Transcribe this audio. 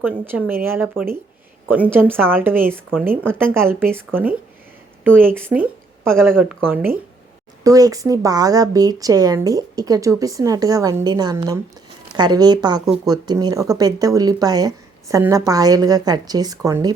కొంచెం మిరియాల పొడి, కొంచెం సాల్ట్ వేసుకోండి. మొత్తం కలిపేసుకొని 2 ఎగ్స్ని పగలగొట్టుకోండి. 2 ఎగ్స్ని బాగా బీట్ చేయండి. ఇక్కడ చూపిస్తున్నట్టుగా వండిన అన్నం, కరివేపాకు, కొత్తిమీర, ఒక పెద్ద ఉల్లిపాయ సన్న పాయలుగా కట్ చేసుకోండి.